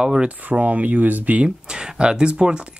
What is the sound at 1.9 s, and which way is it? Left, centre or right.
Speech, right.